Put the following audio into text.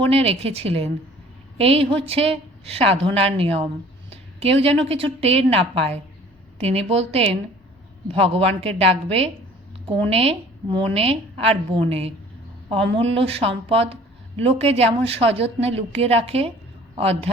গোপনে রেখেছিলেন। এই হচ্ছে সাধনার নিয়ম, কেউ যেন কিছু টের না পায়। তিনি বলতেন, ভগবানকে ডাকবে কোণে, মনে আর বনে। অমূল্য সম্পদ লোকে যেমন সযত্নে লুকিয়ে রাখে,